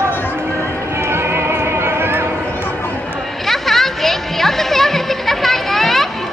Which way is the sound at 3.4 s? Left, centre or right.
Centre.